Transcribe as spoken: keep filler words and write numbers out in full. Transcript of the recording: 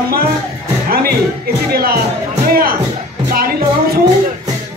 हामी यति बेला नयाँ ताली लगाउँछौँ।